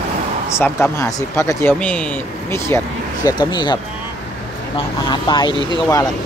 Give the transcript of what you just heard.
3 กำ 50 ผักกระเจียวมีเขียด เขียดก็มีครับ เนาะ อาหารป่าดีคือเขาว่าล่ะ